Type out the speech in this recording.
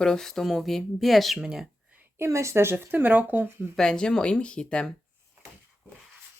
Prostu mówi: bierz mnie. I myślę, że w tym roku będzie moim hitem.